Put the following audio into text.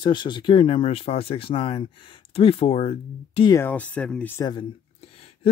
Social security number is 56934DL77.